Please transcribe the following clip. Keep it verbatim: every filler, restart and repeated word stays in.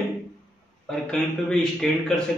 और कहीं पे भी स्टैंड कर सकते।